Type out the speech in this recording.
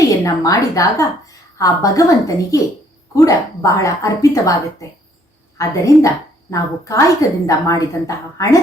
ಮಾಡಿದಾಗ ಆ ಭಗವಂತನಿಗೆ ಕೂಡ ಬಹಳ ಅರ್ಪಿತವಾಗುತ್ತೆ. ಆದ್ದರಿಂದ ನಾವು ಕಾಯಕದಿಂದ ಮಾಡಿದಂತಹ ಹಣ.